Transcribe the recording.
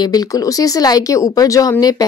बिल्कुल उसी सिलाई के ऊपर जो हमने